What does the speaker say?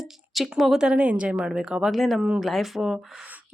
ಚಿಕ್ಕ ಮಗು ಥರನೇ ಎಂಜಾಯ್ ಮಾಡಬೇಕು. ಆವಾಗಲೇ ನಮ್ಮ ಲೈಫು.